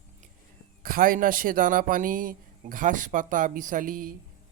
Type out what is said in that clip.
খায় না সে দানা পানি, ঘাস পাতা বিছালি।